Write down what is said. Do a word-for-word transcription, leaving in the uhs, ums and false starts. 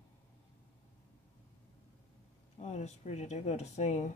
Oh, that's pretty. There go the seam.